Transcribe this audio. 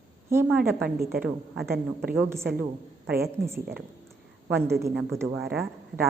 ಹೇಮಾಡ ಪಂಡಿತರು ಅದನ್ನು ಪ್ರಯೋಗಿಸಲು ಪ್ರಯತ್ನಿಸಿದರು. ಒಂದು ದಿನ ಬುಧವಾರ.